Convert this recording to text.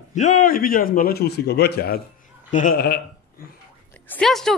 Jaj, vigyázz, mert lecsúszik a gatyád. Sziasztok!